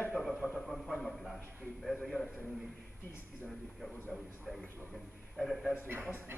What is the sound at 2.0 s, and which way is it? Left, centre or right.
Speech, centre.